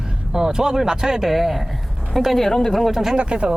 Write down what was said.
조합을 맞춰야 돼. 그러니까 이제 여러분들 그런 걸 좀 생각해서.